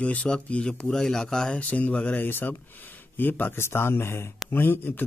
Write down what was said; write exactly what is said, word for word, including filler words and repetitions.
जो इस वक्त ये जो पूरा इलाका है सिंध वगैरह ये सब, ये पाकिस्तान में है। वहीं।